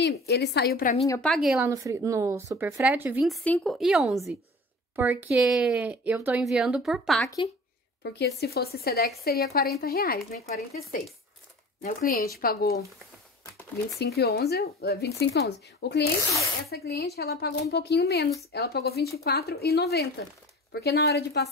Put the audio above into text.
Ele saiu pra mim, eu paguei lá no Superfrete R$ 25,11. Porque eu tô enviando por PAC, porque se fosse Sedex seria R$ 40, né? 46. Né? O cliente pagou 25,11, 25,11. O cliente, essa cliente, ela pagou um pouquinho menos, ela pagou 24,90. Porque na hora de